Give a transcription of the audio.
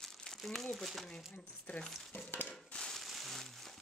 Это не лопательный антистресс.